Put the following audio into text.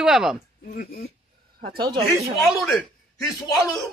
Of them. I told you. He swallowed it. He swallowed.